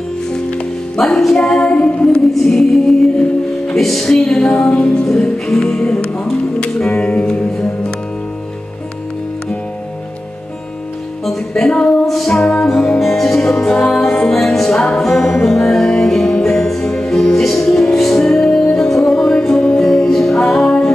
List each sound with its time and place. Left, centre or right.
0.9 s speech: centre
2.0 s speech: centre
3.7 s music: centre
4.1 s speech: centre
5.0 s speech: centre
7.0 s music: centre
11.2 s music: centre
11.7 s music: left
13.0 s music: centre